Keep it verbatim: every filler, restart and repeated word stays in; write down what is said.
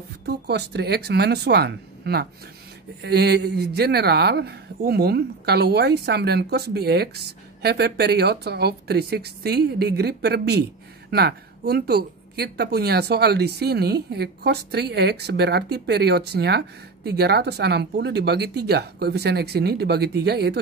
two cos three x minus one. Nah, eh, general umum, kalau y sama dengan cos B X have a period of three hundred sixty degree per B. Nah, untuk kita punya soal di sini, cos tiga x berarti periodnya tiga ratus enam puluh dibagi tiga. Koefisien x ini dibagi tiga yaitu.